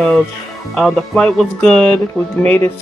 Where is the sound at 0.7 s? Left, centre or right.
Centre.